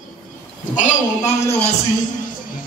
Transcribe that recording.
Ọlọ́run bá ń rẹ́ wa sí.